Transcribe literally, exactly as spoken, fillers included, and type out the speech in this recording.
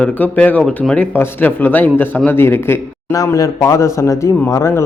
இருக்குது. பேகோபுரத்துக்கு முன்னாடி ஃபர்ஸ்ட் லெஃப்டில் தான் இந்த சன்னதி இருக்குது. அண்ணாமலையார் பாத சன்னதி மரங்கள்.